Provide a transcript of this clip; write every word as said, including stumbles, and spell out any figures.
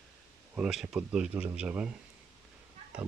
Rośnie pod dość dużym drzewem. Tam.